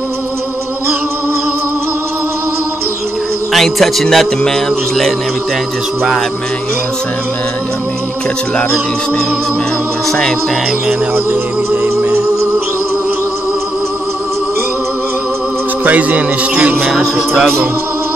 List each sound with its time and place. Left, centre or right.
3.5 s a man's voice: centre
4.5 s music: centre
15.8 s a man's voice: right